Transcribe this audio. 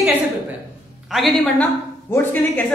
कैसे प्रिपेयर, आगे नहीं बढ़ना, बोर्ड्स के लिए कैसे।